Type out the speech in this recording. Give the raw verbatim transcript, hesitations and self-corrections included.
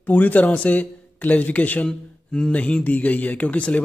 पूरी तरह से क्लैरिफिकेशन नहीं दी गई है, क्योंकि सिलेबस।